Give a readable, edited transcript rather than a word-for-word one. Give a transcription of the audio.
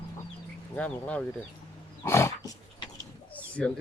งามของเราอยู่เด้ เซียน